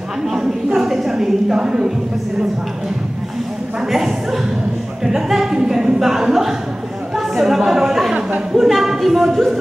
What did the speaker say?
Corteggiamento sensuale. Adesso, per la tecnica di ballo, passo la parola un attimo, giusto.